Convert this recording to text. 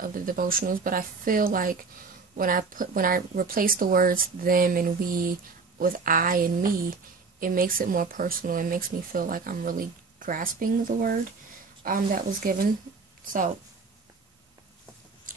Of the devotionals, but I feel like when I replace the words them and we with I and me, it makes it more personal. It makes me feel like I'm really grasping the word that was given. So.